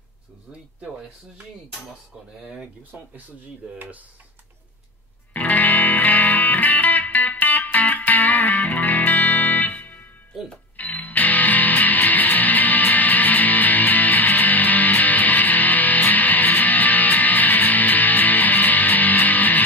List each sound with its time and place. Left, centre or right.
2.9 s speech: right
5.3 s music: left